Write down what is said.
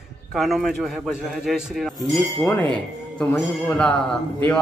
कानों में जो है बज रहा है जय श्री राम। ये कौन है? तो मैंने बोला देवा।